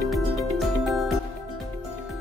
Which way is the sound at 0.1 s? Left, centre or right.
Centre.